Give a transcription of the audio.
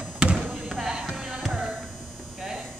I want you to pass right now to her, okay?